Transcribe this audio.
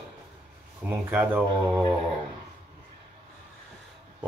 Comunque.